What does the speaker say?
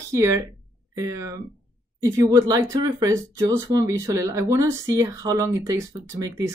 Here, if you would like to refresh just one visual, I want to see how long it takes to make this.